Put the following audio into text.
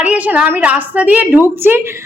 বাড়ি এসে না আমি রাস্তা দিয়ে ঢুকছি।